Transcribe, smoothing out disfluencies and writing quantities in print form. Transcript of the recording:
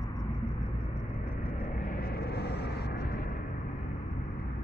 (no speech)